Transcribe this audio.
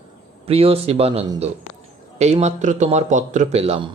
প্রিয় শিবানন্দ, এইমাত্র তোমার পত্র পেলাম।